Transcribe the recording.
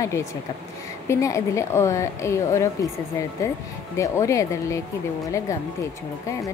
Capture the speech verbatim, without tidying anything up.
മാറ്റി വെച്ചേക്കാം. പിന്നെ ഇതിൽ ഈ ഓരോ പീസസ് എടുത്ത് ഇത് ഓരോ എതളിലേക്ക് ഇതുപോലെ ഗം തേച്ച് കൊടുക്കുക. എന്നിട്ട്.